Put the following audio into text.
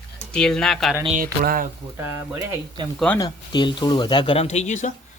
તેલના કારણે થોડા ગોટા બળ્યા, કેમ કહો ને તેલ થોડું વધારે ગરમ થઈ ગયું છે.